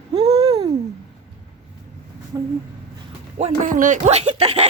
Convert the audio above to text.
มัน อ้วนมากเลยอ้วนตาย